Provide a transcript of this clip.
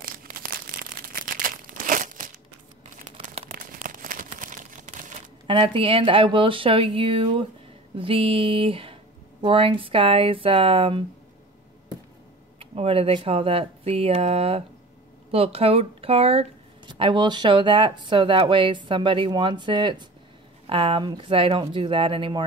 And at the end, I will show you the Roaring Skies, what do they call that? The little code card. I will show that so that way somebody wants it, because I don't do that anymore.